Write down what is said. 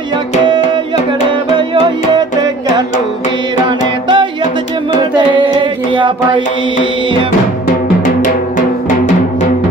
अग्गे अगड़े वे होइए ते कैलू वीरां ने ते हत्थ चिमटे गिया पाई।